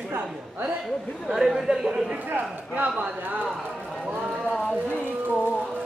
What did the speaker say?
अरे अरे क्या बात है। हाँ। को।